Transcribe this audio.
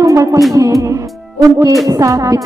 उमड़ती हैं उनके साथ।